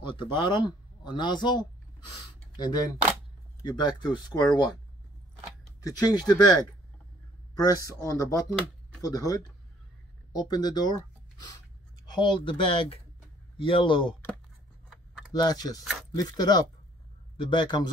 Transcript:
At the bottom, a nozzle, and then you're back to square one. To change the bag, press on the button for the hood, open the door, hold the bag, yellow latches, lift it up, the bag comes.